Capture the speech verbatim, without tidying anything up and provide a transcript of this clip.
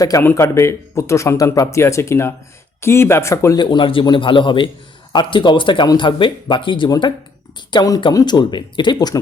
কেমন কাটবে, পুত্র সন্তান প্রাপ্তি আছে কিনা, কী ব্যবসা করলে ওনার জীবনে ভালো হবে, আর্থিক অবস্থা কেমন থাকবে, বাকি জীবনটা কেমন কেমন চলবে, এটাই প্রশ্ন।